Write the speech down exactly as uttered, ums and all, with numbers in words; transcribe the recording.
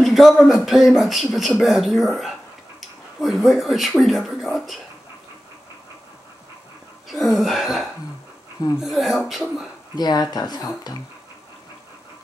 Government payments if it's a bad year, which we never got. So Hmm. it helps them. Yeah, it does help them.